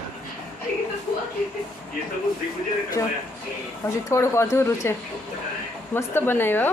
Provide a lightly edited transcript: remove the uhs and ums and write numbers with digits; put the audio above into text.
જો, હજી થોડુંક અધૂરું છે. મસ્ત બનાવ્યો.